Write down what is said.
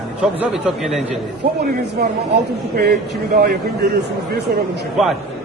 Çok zor ve çok eğlenceli. Favoriniz var mı? Altın Kupa'ya kimi daha yakın görüyorsunuz diye soralım şimdi. Var.